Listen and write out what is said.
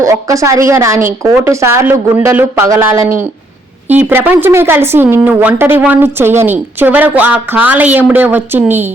ఒక్కసారిగా రాని, కోటి సార్లు గుండెలు పగలాలని, ఈ ప్రపంచమే కలిసి నిన్ను ఒంటరివాణ్ణి చెయ్యని, చివరకు ఆ కాలయముడే వచ్చి నీ